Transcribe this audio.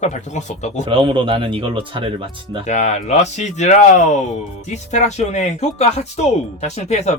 효과를 발동할 수 없다고? 그러므로 나는 이걸로 차례를 마친다. 자, 러시 드로우. 디스페라시온의 효과 하치도. 자신 패에서.